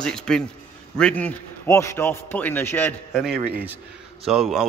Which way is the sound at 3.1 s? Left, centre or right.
Centre.